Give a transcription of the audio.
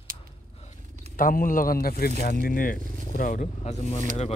तामुल लगाउँदाखेरि ध्यान दिने कुराहरू आज म मेरो।